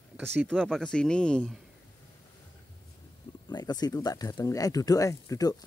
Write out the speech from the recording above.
Ke situ apa ke sini? Naik ke situ tak datang. Duduk, duduk.